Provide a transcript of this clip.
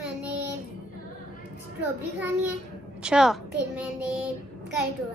मैंने स्ट्रॉबेरी खानी है। अच्छा। फिर मैंने।